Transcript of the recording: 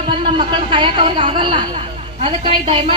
ಬಂದ್ ನಮ್ಮ ಮಕ್ಕಳನ್ನ ಕಾಯಕ ಅವ್ರಿಗೆ ಆಗಲ್ಲ. ಅದಕ್ಕಾಗಿ ದಯಮಾಡಿ.